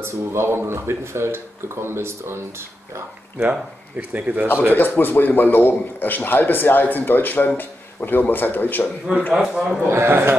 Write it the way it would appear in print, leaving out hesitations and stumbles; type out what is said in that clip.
Dazu, warum du nach Bittenfeld gekommen bist und ja. Ja, ich denke, dass. Aber zuerst muss man ihn mal loben. Er ist ein halbes Jahr jetzt in Deutschland und hören mal sein Deutsch an. Ich wollte gerade fragen.